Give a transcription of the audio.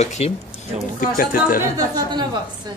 Bakayım. Tamam. Dikkat edelim. Da tadına baksın.